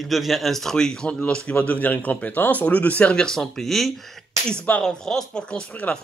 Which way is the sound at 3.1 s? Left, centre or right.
Centre.